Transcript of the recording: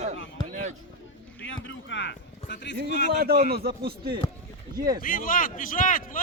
На мяч. Ты, Андрюха, смотри с Владом І Влада воно запусти. Є. Ты, Влад, бежать, Влад!